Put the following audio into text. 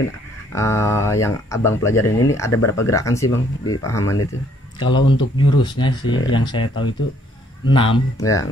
Yang abang pelajarin ini ada berapa gerakan sih bang di pahaman itu? Kalau untuk jurusnya sih yang saya tahu itu 6. Ya.